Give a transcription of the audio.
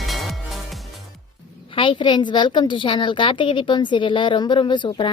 Hi friends, welcome to channel. Karthigai Deepam சீரியலில் ரொம்ப ரொம்ப சூப்பரான.